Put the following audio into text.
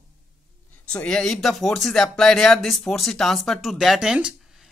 So here if the force is applied here, this force is transferred to that end.